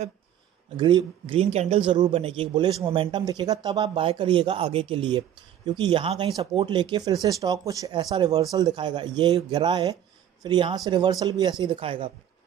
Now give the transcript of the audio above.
Green candle ज़रूर बनेगी, एक बुलिश मोमेंटम दिखेगा, तब आप बाय करिएगा आगे के लिए, क्योंकि यहाँ कहीं सपोर्ट लेके फिर से स्टॉक कुछ ऐसा रिवर्सल दिखाएगा। ये गिरा है, फिर यहाँ से रिवर्सल भी ऐसे ही दिखाएगा।